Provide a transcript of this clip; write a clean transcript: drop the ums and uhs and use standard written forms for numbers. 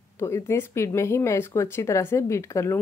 तो इतनी स्पीड में ही मैं इसको अच्छी तरह से बीट कर लूँगी।